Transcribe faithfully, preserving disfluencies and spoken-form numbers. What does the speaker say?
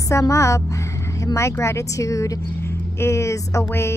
Sum up, my gratitude is a way.